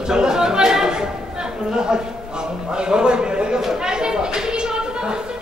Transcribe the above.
Çorbayla. Herkes iki kişi ortadan tutsun.